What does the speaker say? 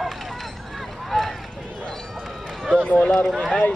Domnul Olaru Mihai.